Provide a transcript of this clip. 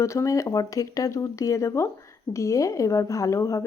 প্রথমে অর্ধেকটা দুধ দিয়ে দেবো, দিয়ে এবার ভালোভাবে।